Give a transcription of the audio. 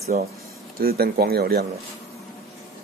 时候，就是灯光有亮了。